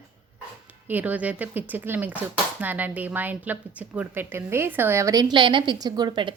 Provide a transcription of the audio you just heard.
ఈరోజైతే పిచ్చుకలు మీకు చూపిస్తున్నానండి. మా ఇంట్లో పిచ్చుక గూడు పెట్టింది. సో ఎవరింట్లో అయినా పిచ్చుక గూడు పెడితే.